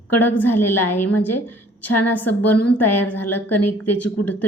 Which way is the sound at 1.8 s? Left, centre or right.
Left.